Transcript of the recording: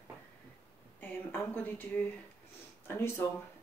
I'm going to do a new song.